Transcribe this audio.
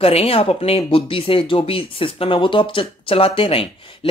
करें, आप अपने बुद्धि से जो भी सिस्टम है वो तो आप चलाते रहें।